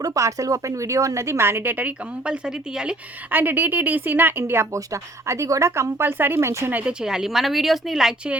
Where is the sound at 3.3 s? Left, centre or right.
Right.